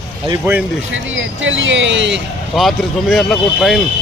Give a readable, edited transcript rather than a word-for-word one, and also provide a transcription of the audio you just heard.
అయిపోయింది. రాత్రి 9 గంటలకు ట్రైన్.